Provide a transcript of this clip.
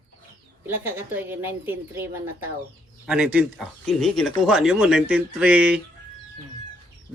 Pila ka katuig 1903 man na tao. Ah, 19 kini kinakuha niyo mo 193.